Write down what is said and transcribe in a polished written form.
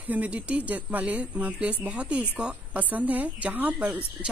Humidity वाले place बहुत ही इसको पसंद है, जहां पर।